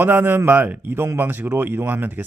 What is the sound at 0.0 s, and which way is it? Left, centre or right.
Speech, right.